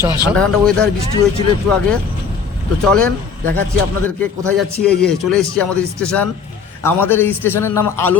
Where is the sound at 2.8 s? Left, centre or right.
Centre.